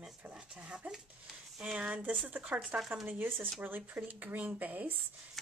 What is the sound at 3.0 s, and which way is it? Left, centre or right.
Speech, right.